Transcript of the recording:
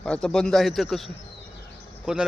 आता बंद आहे तर कसं कोणाला.